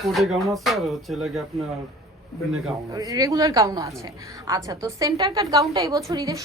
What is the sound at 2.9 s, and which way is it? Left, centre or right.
A woman's voice, centre.